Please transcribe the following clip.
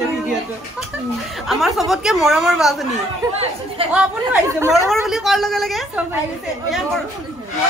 ভিডিঅ'টো। আমাৰ চবতকে মৰমৰ বাজনী। অ, আপুনিও আহিছে। মৰমৰ বুলি কোৱাৰ লগে লগে আহিছে। এয়া।